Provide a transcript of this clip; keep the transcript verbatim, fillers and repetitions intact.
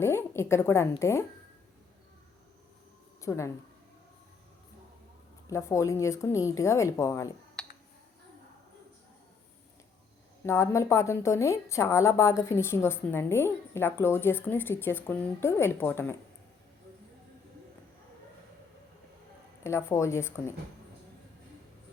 ఇక్కడ కూడా అంతే చూడండి, ఇలా ఫోల్డింగ్ చేసుకుని నీట్గా వెళ్ళిపోవాలి. నార్మల్ పాదంతోనే చాలా బాగా ఫినిషింగ్ వస్తుందండి. ఇలా క్లోజ్ చేసుకుని స్టిచ్ చేసుకుంటూ వెళ్ళిపోవటమే, ఇలా ఫోల్డ్ చేసుకుని.